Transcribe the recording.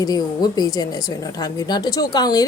တွေကိုဝတ်ပေးချင်တယ်ဆိုရင်တော့ဒါမျိုးနောက်တချို့ကောင်လေး။